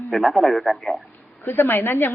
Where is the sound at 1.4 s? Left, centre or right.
Left.